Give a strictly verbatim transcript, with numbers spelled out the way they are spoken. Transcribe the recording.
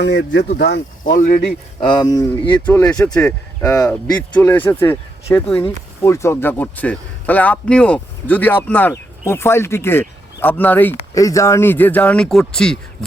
ধানের যেহেতু ধান অলরেডি ইয়ে চলে এসেছে, আহ, বীজ চলে এসেছে, সেহেতু ইনি পরিচর্যা করছে। তাহলে আপনিও যদি আপনার প্রোফাইলটিকে, আপনার এই এই জার্নি, যে জার্নি করছি।